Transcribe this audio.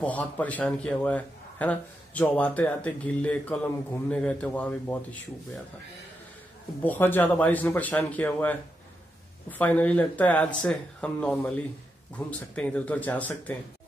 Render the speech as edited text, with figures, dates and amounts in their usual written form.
बहुत परेशान किया हुआ है ना। जॉब आते आते गिल्ले, कल हम घूमने गए थे वहां भी बहुत इश्यू हो गया था। बहुत ज्यादा बारिश ने परेशान किया हुआ है। फाइनली लगता है आज से हम नॉर्मली घूम सकते हैं, इधर उधर जा सकते हैं।